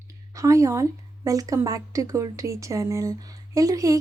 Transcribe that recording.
Hi all, welcome back to Gold Tree channel. ಎಲ್ಲರೂ ಹೇಗೆ?